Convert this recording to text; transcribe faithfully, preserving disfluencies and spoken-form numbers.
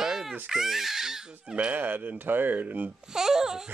Tired this kid is. She's just mad and tired and.